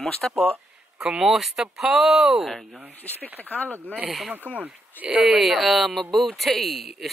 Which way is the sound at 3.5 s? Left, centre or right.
Left.